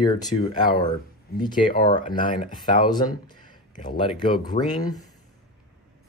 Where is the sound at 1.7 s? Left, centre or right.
Centre.